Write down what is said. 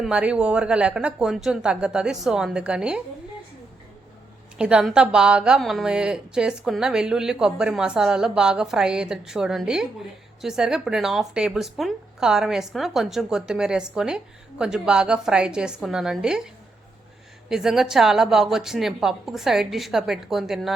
మరీ ఓవర్గా లేకుండా కొంచెం తగ్గుతుంది. సో అందుకని ఇదంతా బాగా మనం చేసుకున్న వెల్లుల్లి కొబ్బరి మసాలాలో బాగా ఫ్రై అవుతుంది చూడండి. చూసారుగా, ఇప్పుడు నేను half table spoon కారం వేసుకున్నాను, కొంచెం కొత్తిమీర వేసుకొని కొంచెం బాగా ఫ్రై చేసుకున్నానండి. నిజంగా చాలా బాగా వచ్చింది. నేను పప్పుకు సైడ్ డిష్గా పెట్టుకొని తిన్నాను.